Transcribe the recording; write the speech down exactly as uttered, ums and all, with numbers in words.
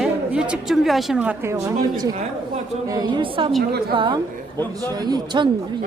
일찍 준비하시는 것 같아요. 일찍. 예, 일삼물방. 예, 전.